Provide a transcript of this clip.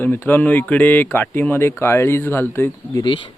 तर मित्रांनो, इकडे काठीमध्ये काळीच घालतोय गिरीश.